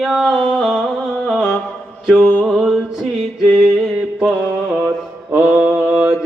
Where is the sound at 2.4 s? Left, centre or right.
Centre.